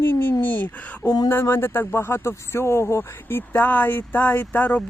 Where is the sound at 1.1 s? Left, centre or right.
Left.